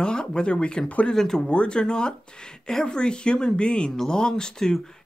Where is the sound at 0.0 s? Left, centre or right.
Left.